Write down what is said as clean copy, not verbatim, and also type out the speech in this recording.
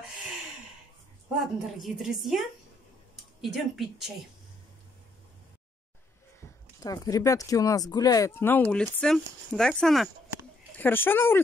Ладно, дорогие друзья, идем пить чай. Так, ребятки у нас гуляют на улице. Да, Оксана? Хорошо на улице?